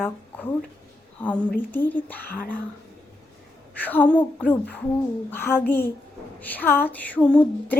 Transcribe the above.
অক্ষর অমৃতের ধারা। সমগ্র ভূভাগে সাত সমুদ্রে।